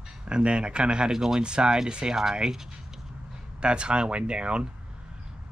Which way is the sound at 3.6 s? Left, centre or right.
Right.